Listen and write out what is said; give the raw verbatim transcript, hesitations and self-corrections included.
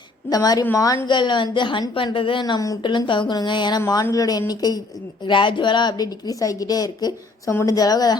இந்த மாதிரி மான்களை வந்து ஹண்ட் பண்ணுறதை நம்ம முற்றிலும் தவிர்க்கணுங்க. ஏன்னா மான்களோட எண்ணிக்கை கிராஜுவலாக அப்படியே டிக்ரீஸ் ஆகிக்கிட்டே இருக்குது. ஸோ முடிஞ்ச அளவுக்கு அதை.